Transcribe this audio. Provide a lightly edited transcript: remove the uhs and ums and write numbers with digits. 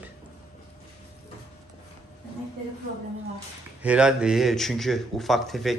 Demek deri problemi var. Herhalde ye çünkü ufak tefek.